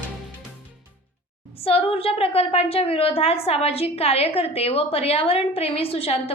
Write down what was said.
सौर ऊर्जा प्रकल्पांच्या विरोधात सामाजिक कार्यकर्ते व पर्यावरणप्रेमी सुशांत.